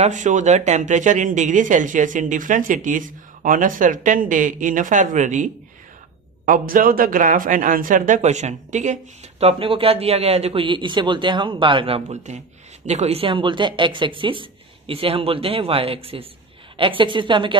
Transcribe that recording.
Show the temperature in degree Celsius in different cities on a certain day in a February. Observe the graph and answer the question. ठीक है, तो अपने को क्या दिया गया है, देखो ये इसे बोलते हैं हम बार ग्राफ बोलते हैं। देखो इसे हम बोलते हैं एक्स एक्सिस, इसे हम बोलते हैं Y axis. X axis पे हमें क्या